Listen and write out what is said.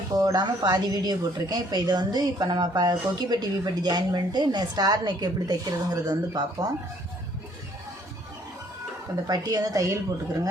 போடாமல் பாதி வீடியோ போட்டிருக்கேன். இப்போ இதை வந்து இப்போ நம்ம கொக்கி பட்டி வி பட்டி ஜாயின் பண்ணிட்டு ஸ்டார் நெக் எப்படி தைக்கிறதுங்கிறத வந்து பார்ப்போம். அந்த பட்டியை வந்து தையல் போட்டுக்கிறோங்க.